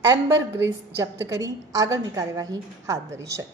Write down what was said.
Amber Greece જપ્ત કરી આગળની કાર્યવાહી હાથ ધરી છે.